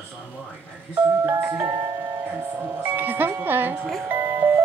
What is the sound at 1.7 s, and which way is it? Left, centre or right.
Music, right.